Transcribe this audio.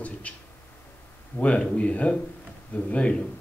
Where we have the value.